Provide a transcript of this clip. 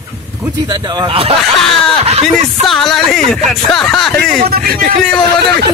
Kunci tak ada bang. Ini sah lah ni. Sah ni. Ini motor.